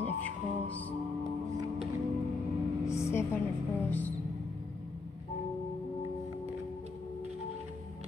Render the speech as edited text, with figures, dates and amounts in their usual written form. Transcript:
Of rose, seven of rose.